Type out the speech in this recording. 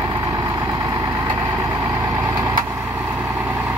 (no speech)